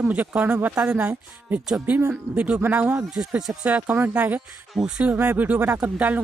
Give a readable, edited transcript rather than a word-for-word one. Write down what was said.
मुझे कमेंट में बता देना है। जब भी मैं वीडियो बनाऊँगा जिस पर सबसे ज़्यादा कमेंट आएगा उसी पर मैं वीडियो बनाकर डालूँगा।